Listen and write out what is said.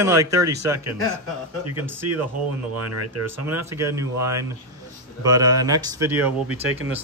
In like 30 seconds. You can see the hole in the line right there. So I'm gonna have to get a new line. But next video, we'll be taking this